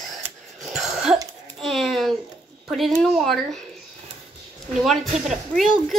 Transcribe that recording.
And put it in the water. And you want to tape it up real good.